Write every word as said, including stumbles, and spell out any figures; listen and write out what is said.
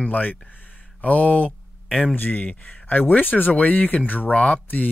Light. O M G. I wish there's a way you can drop the